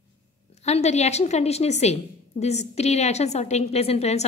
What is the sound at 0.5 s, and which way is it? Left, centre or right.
A woman's voice, left.